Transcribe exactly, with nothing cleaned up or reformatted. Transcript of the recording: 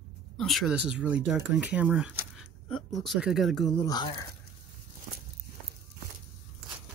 I'm sure this is really dark on camera. Uh, looks like I gotta go a little higher.